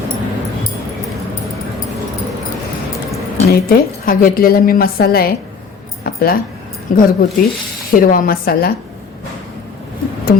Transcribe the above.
आणि इथे हा घेतलेला मी मसाला आहे आपला घरगुती हिरवा मसाला.